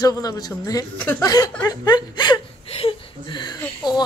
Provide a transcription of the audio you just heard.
지저분하고 좋네.